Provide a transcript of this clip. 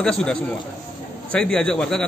Warga sudah semua. Saya diajak warga.